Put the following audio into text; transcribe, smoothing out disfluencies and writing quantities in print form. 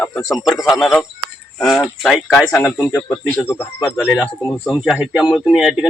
आपण संपर्क साधणार आहोत. ताई, काय सांगाल, तुमच्या पत्नीचा जो घातपात झालेला असं तुम्हाला संशय आहे, त्यामुळे तुम्ही या ठिकाणी.